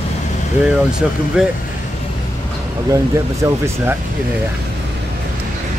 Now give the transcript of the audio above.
Here on Sukhumvit, I'm going to get myself a snack in here.